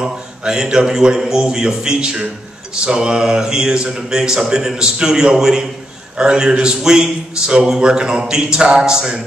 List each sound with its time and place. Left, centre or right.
0.0 s a man's voice: centre